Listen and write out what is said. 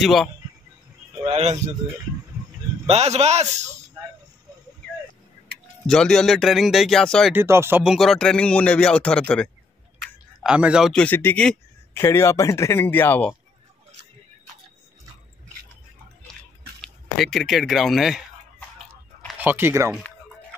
ଯିବ। ବାସ୍ ବାସ୍। ଜଲ୍ଦି ଜଲ୍ଦି ଟ୍ରେନିଂ ଦେଇକି ଆସ। ଏଠି ତ ସବୁଙ୍କର ଟ୍ରେନିଂ ମୁଁ ନେବି ଆଉ ଥରେ ଥରେ। ଆମେ ଯାଉଛୁ ସେଠିକି ଖେଳିବା ପାଇଁ, ଟ୍ରେନିଂ ଦିଆହବ। ये क्रिकेट ग्राउंड है, हॉकी ग्राउंड।